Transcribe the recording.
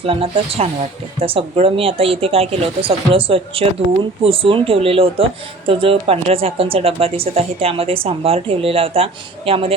ना तर छान वाटते. तर सगळं मी आता इथे काय केलं होतं, सगळं स्वच्छ धुवून पुसून ठेवलेलं होतं. तो जो पांढऱ्या झाकणचा डब्बा दिसत आहे त्यामध्ये सांबार ठेवलेला होता. यामध्ये.